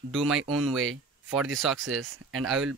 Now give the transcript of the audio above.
do my own way for the success, and I will